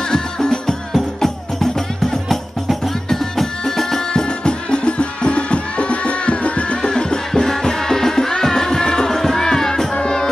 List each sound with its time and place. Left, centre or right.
0.1 s music: left
2.2 s music: centre
3.1 s music: centre
4.1 s music: left
6.8 s music: left